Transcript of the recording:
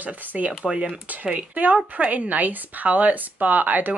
of the Sea Volume 2. They are pretty nice palettes, but I don't